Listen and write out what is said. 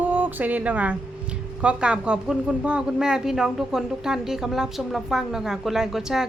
กชนิดนะคะ ขอกราบขอบคุณคุณพ่อคุณแม่พี่น้องทุกคนทุกท่านที่เข้ามารับชมรับฟังนะคะกดไลค์กดแชร์